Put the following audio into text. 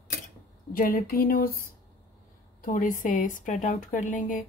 जलेपिनोज थोड़े से spread out कर लेंगे।